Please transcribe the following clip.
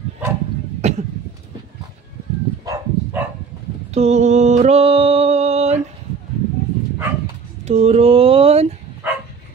Turun. Turun.